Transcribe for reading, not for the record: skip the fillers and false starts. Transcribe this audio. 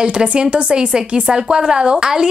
El 306X al cuadrado, Ali.